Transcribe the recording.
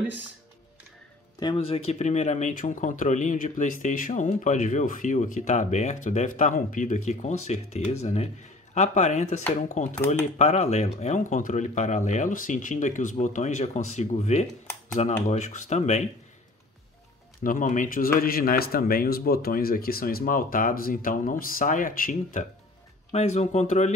Temos aqui primeiramente um controlinho de PlayStation 1, pode ver o fio aqui está aberto, deve estar rompido aqui com certeza, né? Aparenta ser um controle paralelo, é um controle paralelo, sentindo aqui os botões já consigo ver, os analógicos também. Normalmente os originais também, os botões aqui são esmaltados, então não sai a tinta. Mais um controle.